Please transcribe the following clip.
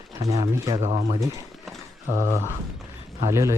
आणि आम्ही या गावामध्ये आलेलो आहे.